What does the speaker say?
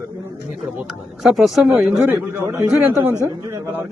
ఇక్కడ పోతున్నది. సార్, ప్రస్తుతం ఇంజురీ ఎంతమంది సార్?